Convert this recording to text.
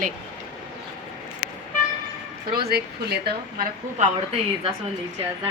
रोज एक फुल येतं. मला खूप आवडतं हे जास्वंदीच्या झाड.